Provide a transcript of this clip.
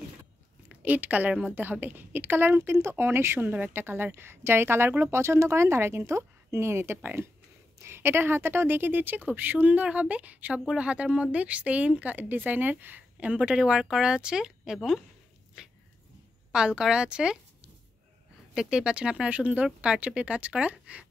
ইট কালারের মধ্যে হবে। ইট কালার কিন্তু অনেক সুন্দর একটা কালার। যারা এই কালারগুলো পছন্দ করেন তারা কিন্তু নিয়ে নিতে পারেন। এটার হাতাটাও দেখিয়ে দিচ্ছি, খুব সুন্দর হবে। সবগুলো হাতার মধ্যে সেম ডিজাইনের এমব্রয়ডারি ওয়ার্ক করা আছে এবং পাল করা আছে। দেখতেই পাচ্ছেন আপনারা, সুন্দর কারচুপির কাজ করা।